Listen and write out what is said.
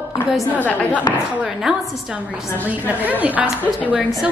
You guys know that I got my color analysis done recently, and apparently I'm supposed to be wearing